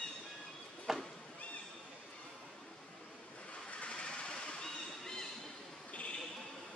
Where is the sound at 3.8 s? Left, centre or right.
Left.